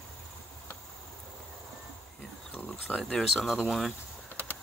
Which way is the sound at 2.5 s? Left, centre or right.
Centre.